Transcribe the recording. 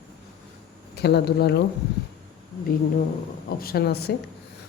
খেলাধুলারও বিভিন্ন অপশান আছে।